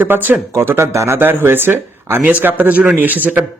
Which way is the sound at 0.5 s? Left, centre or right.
Right.